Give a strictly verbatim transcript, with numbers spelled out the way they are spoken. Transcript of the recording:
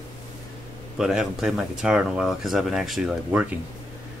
But I haven't played my guitar in a while because I've been actually like working.